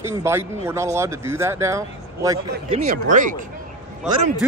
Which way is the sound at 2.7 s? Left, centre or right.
Right.